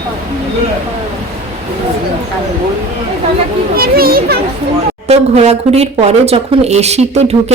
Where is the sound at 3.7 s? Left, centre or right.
Right.